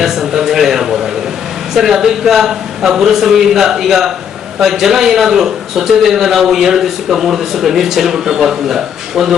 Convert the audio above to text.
ಅಂತಂದು ಹೇಳಿ ಹೇಳ್ಬೋದಾಗಿದೆ. ಸರಿ, ಅದಕ್ಕೆ ಪುರಸಭೆಯಿಂದ ಈಗ ಜನ ಏನಾದರೂ ಸ್ವಚ್ಛತೆಯಿಂದ ನಾವು 2 ದಿವಸಕ್ಕೆ 3 ದಿವಸಕ್ಕೆ ನೀರು ಚೆಲ್ಲಿಬಿಟ್ರಪ್ಪ ಅಂತಂದ್ರೆ ಒಂದು.